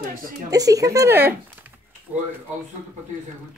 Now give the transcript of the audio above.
Is hij, ga verder. Alle soorten paté zijn goed.